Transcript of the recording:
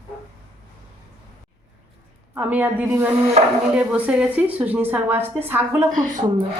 আমি আর দিদিমণি মিলে বসে গেছি শুশনি শাক বাছতে। শাকগুলো খুব সুন্দর।